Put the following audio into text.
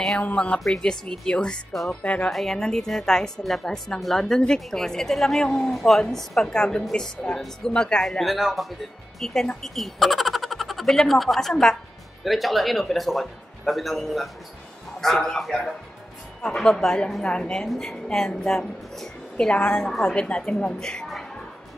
Yung mga previous videos ko. Pero ayan, nandito na tayo sa labas ng London Victoria. Guys, ito lang yung cons pagkabuntis ka. Gumagala. Bilan na ako kape din. Hindi ka nang iihi. Bilan mo ako. Asan ba? Diretso ko lang yun, oh, pinasukan niya. Tabi ng lapis. Sige. Kakababa lang namin. And kailangan na kagad natin mag